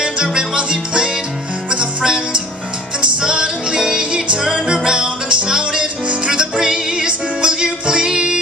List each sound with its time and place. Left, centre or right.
0.0 s music: centre